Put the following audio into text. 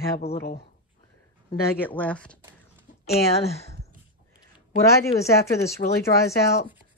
Have a little nugget left. And what I do is after this really dries out,